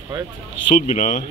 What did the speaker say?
Sudbina, a?